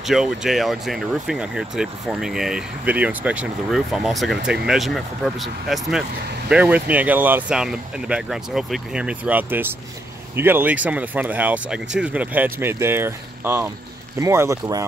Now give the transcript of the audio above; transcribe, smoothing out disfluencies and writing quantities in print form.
Joe with J. Alexander Roofing. I'm here today performing a video inspection of the roof. I'm also going to take measurement for purpose of estimate. Bear with me, I got a lot of sound in the background, so hopefully you can hear me throughout this. You got a leak somewhere in the front of the house. I can see there's been a patch made there. The more I look around,